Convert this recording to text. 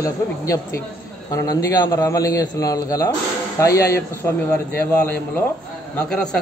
విజ్ఞప్తి. మన నందిగామ రామలింగేశ్వరంలో గల సాయి అయ్యప్ప స్వామి వారి దేవాలయంలో మకర.